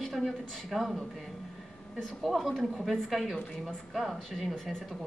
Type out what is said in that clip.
人によって違うので、そこは本当に個別化医療といいますか、主治医の先生とご